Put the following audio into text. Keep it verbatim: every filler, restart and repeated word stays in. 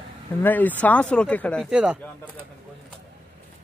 नहीं, सांस रोक के खड़ा है।